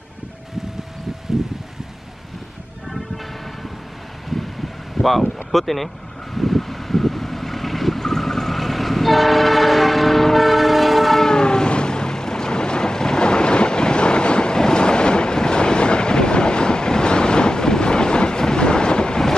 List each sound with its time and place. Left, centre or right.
5.5 s speech: centre
6.3 s boat: centre
11.2 s vehicle: centre